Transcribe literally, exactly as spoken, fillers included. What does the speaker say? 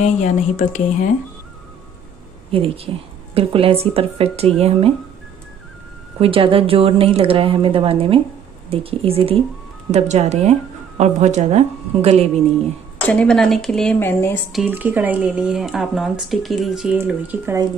या नहीं पके हैं। ये देखिए, बिल्कुल ऐसी परफेक्ट चाहिए हमें, कोई ज़्यादा जोर नहीं लग रहा है हमें दबाने में। देखिए इजीली दब जा रहे हैं और बहुत ज़्यादा गले भी नहीं है। चने बनाने के लिए मैंने स्टील की कढ़ाई ले ली है, आप नॉन स्टिक की लीजिए, लोहे की कढ़ाई।